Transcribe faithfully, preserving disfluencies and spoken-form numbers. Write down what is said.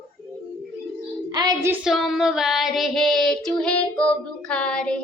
આજ સોમવાર હે, ચૂહે કો બુખાર.